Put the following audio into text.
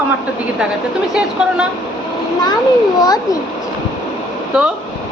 আমারটার দিকে তাকাচ্ছে, তুমি শেষ করো না। না, আমি রোজ। তো।